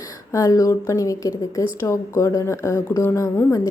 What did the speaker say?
Load பண்ணி வைக்கிறதுக்கு stock குடோனாகவும் வந்து.